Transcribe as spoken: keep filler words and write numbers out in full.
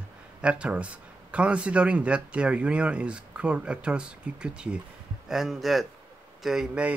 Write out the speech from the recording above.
Actors, considering that their union is called actors' equity, and that they may.